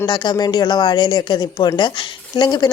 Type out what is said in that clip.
ഉണ്ടാക്കാൻ വേണ്ടിയുള്ള വാഴയിലയൊക്കെ നിൽപ്പുണ്ട്. ഇല്ലെങ്കിൽ പിന്നെ.